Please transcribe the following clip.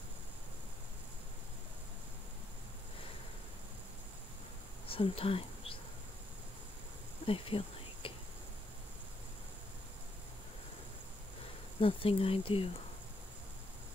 Sometimes I feel like nothing I do.